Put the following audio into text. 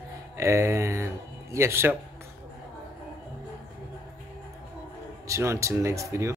And yeah, sure. See you until next video.